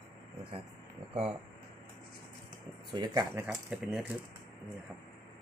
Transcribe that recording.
นะครับ แล้วก็ สุญญากาศนะครับ จะเป็นเนื้อทึบนี่นะครับ